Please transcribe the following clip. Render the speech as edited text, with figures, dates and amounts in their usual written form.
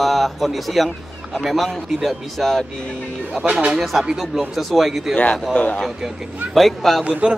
Kondisi yang memang tidak bisa di apa namanya saat itu belum sesuai gitu ya, Pak. Betul. Oke. Baik Pak Guntur,